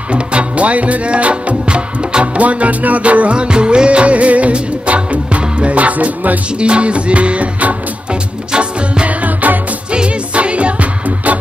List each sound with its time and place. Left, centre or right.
0.1 s music: right
6.6 s music: right
9.0 s music: right
9.8 s music: right